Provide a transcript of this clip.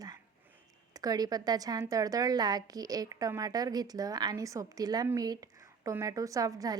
कढीपत्ता छान तडतडला की एक टमाटर घेतलं आणि सोबतीला मीठ. टोमॅटो सॉफ्ट झाले.